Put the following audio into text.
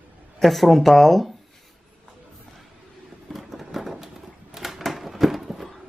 A frontal.